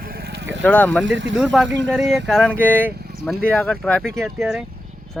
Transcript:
થોડા મંદિરથી દૂર પાર્કિંગ કરીએ, કારણ કે મંદિર આગળ ટ્રાફિક છે અત્યારે.